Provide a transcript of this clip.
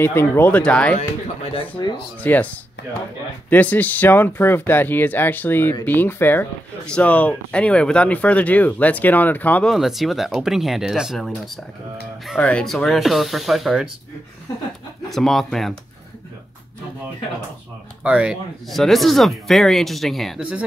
Anything, roll the die. Cut my deck, please. So yes. This is shown proof that he is actually being fair. So anyway, without any further ado, let's get on to the combo and let's see what that opening hand is. Definitely not stacking. Alright, so we're going to show the first 5 cards. It's a Mothman. Alright. So this is a very interesting hand. This isn't